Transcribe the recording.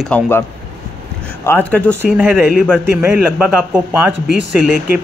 दिखाऊंगा। आज का जो सीन है रैली भर्ती में लगभग आपको 5:20 से लेके।